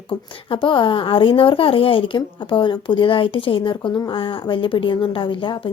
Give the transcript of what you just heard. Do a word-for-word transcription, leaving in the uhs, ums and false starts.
അപ്പോൾ അറിയുന്നവർക്ക് അറിയായിരിക്കും. അപ്പോൾ പുതിയതായിട്ട് ചെയ്യുന്നവർക്കൊന്നും വലിയ പിടിയൊന്നും ഉണ്ടാവില്ല. അപ്പോൾ.